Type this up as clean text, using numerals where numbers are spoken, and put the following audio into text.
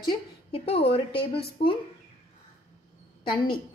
இப்போ 1 table spoon தண்ணி.